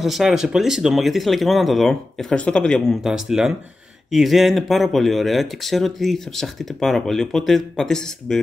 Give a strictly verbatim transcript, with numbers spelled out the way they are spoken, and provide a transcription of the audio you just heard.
Σας άρεσε, πολύ σύντομο, γιατί ήθελα και εγώ να το δω. Ευχαριστώ τα παιδιά που μου τα έστειλαν. Η ιδέα είναι πάρα πολύ ωραία και ξέρω ότι θα ψαχτείτε πάρα πολύ. Οπότε πατήστε στην